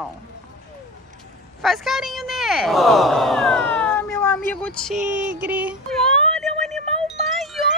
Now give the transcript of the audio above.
Faz carinho nele. Ah, meu amigo tigre. Olha, um animal maior.